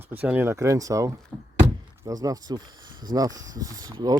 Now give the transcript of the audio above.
Specjalnie nakręcał dla znawców.